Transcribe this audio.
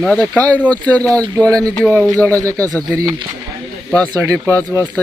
मग आता काय रोजचं राज डोळ्याने दिवा उजाडायचा कसा तरी 5, 5:30 वाजता.